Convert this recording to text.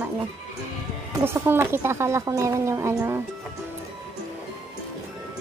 Na. Gusto kong makita, akala ko meron yung ano.